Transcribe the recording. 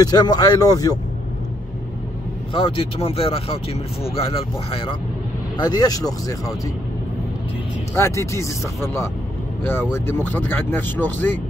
T'aime I love you. خاوتي التمنظيره خاوتي من الفوق على البحيرة. هذه هي شلوخزي خاوتي. تيتيز. تيتيز، استغفر الله يا ودي، مقصد قعدنا في شلوخزي.